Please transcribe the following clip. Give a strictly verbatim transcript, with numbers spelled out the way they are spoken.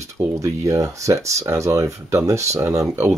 All the uh, sets as I've done this, and I'm all